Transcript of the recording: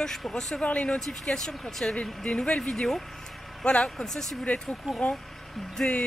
Pour recevoir les notifications quand il y avait des nouvelles vidéos. Voilà, comme ça si vous voulez être au courant des